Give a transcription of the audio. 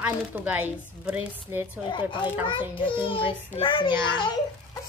Ano to guys? Bracelet. So ito ipakita ko sa inyo. Ito yung bracelet niya.